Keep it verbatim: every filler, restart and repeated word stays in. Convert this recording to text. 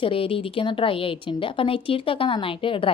ചെറിയ രീതിക്കൊന്ന് ഡ്രൈ ആയിട്ടുണ്ട്. അപ്പോൾ നെറ്റിയിലത്തൊക്കെ നന്നായിട്ട് ഡ്രൈ.